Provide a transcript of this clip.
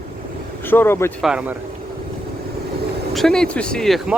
Що робить фермер? Пшеницю сіє, хмар.